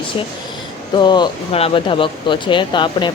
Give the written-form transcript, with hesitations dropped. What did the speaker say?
છે. તો ઘણા બધા ભક્તો છે, તો આપણે.